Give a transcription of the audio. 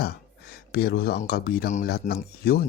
Pero ang kabilang lahat ng iyon.